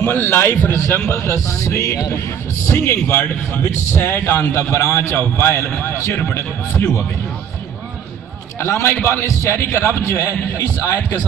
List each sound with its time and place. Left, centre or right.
0.0 s speech: left
1.0 s a man's voice: left
2.7 s a man's voice: left
8.5 s a man's voice: left